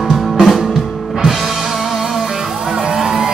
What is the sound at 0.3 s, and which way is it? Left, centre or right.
Music, centre.